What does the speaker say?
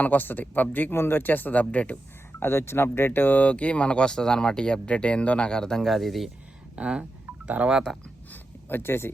మనకు వస్తుంది. పబ్జీకి ముందు వచ్చేస్తుంది అప్డేట్. అది వచ్చిన అప్డేట్కి మనకు వస్తుంది అనమాట. ఈ అప్డేట్ ఏందో నాకు అర్థం కాదు ఇది. తర్వాత వచ్చేసి.